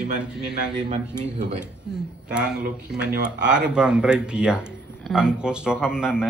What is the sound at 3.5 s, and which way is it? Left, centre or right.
A woman's voice, centre.